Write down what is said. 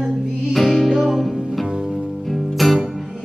Me, no.